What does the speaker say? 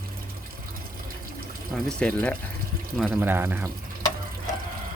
มาพิเศษและ มาธรรมดานะครับ